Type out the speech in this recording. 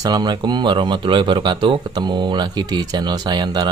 Assalamualaikum warahmatullahi wabarakatuh. Ketemu lagi di channel saya Antara.